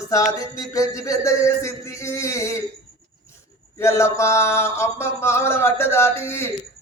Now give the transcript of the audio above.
సాధింది, పెంచి పెద్ద చేసింది. ఎల్లమ్మ అమ్మమ్మ ఆవల వడ్డ దాటి.